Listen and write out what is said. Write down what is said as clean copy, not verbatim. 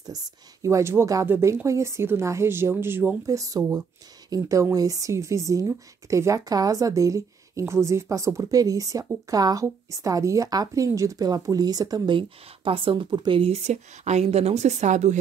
E o advogado é bem conhecido na região de João Pessoa. Então, esse vizinho que teve a casa dele, inclusive passou por perícia, o carro estaria apreendido pela polícia também, passando por perícia. Ainda não se sabe o